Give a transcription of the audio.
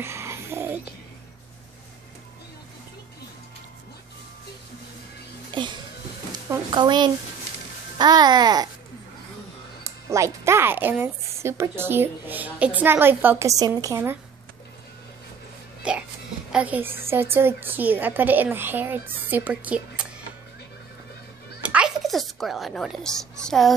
Head. Won't go in. Like that, and it's super cute. It's not really focusing the camera. There. Okay, so it's really cute. I put it in the hair. It's super cute. I think it's a squirrel, I noticed. So.